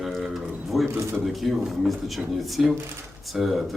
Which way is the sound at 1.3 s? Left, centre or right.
Centre.